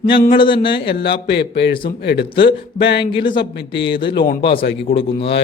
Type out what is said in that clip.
ഞങ്ങൾ തന്നെ എല്ലാ പേപ്പേഴ്സും എടുത്ത് ബാങ്കിൽ സബ്മിറ്റ് ചെയ്ത് ലോൺ പാസ്സാക്കി കൊടുക്കുന്നതായിരിക്കും.